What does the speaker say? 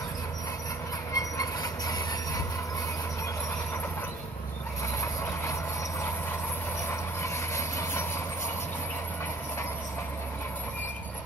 (no speech)